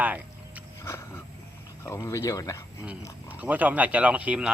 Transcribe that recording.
เขามีประโยชน์นะ คุณผู้ชมอยากจะลองชิมนะ